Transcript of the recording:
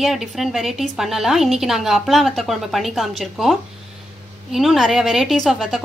Different varieties பண்ணலாம். இன்றைக்கி நாங்கள் அப்பளம் வத்த குழம்பு பண்ணி காமிச்சிருக்கோம். இன்னும் நிறைய வெரைட்டிஸ் ஆஃப் வத்த.